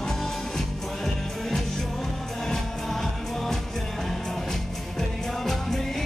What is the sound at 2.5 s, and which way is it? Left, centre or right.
Music, centre.